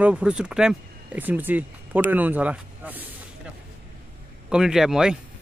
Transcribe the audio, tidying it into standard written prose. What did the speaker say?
फोटोसुटको time, एकछिनपछि photo हेर्नुहुन्छ होला community ट्याबमा है।